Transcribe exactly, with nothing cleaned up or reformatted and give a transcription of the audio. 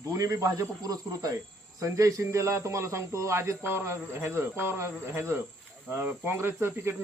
दोन्ही बी भाजप पुरस्कृत आहे. संजय शिंदेला तुम्हाला सांगतो, अजित पवार ह्याचं पवार ह्याचं अं, काँग्रेसचं तिकीट.